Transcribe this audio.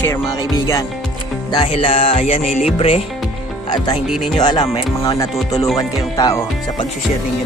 Share mga kaibigan. Dahil yan ay libre at hindi ninyo alam, may mga natutulungan kayong tao sa pag-share ninyo.